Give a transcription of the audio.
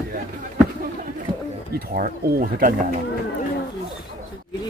一团儿，哦，它站起来了。